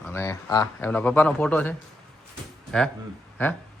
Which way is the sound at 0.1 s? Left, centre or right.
Centre.